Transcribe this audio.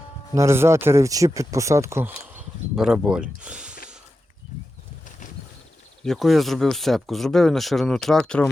Нарізати рівці під посадку бараболі. Яку я зробив сцепку? Зробив на ширину трактора.